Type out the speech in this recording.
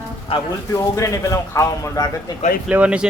આ ગુલ્ફી ઓગરે ને પેલા હું ખાવા માંડું. આ કઈ ફ્લેવરની છે?